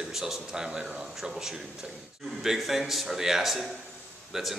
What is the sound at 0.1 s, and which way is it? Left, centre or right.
A man's voice, centre.